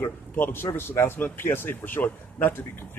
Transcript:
Public service announcement, PSA for short, not to be confused.